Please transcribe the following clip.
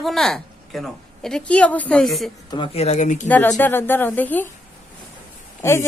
না। কেন? এটা কি অবস্থা হয়েছে? তোমাকে এর আগে আমি কি দাঁড়াও দাঁড়াও দাঁড়াও দেখি। এই যে।